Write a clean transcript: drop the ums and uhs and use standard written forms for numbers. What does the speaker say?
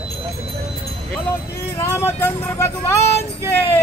बोलो श्री रामचंद्र भगवान के।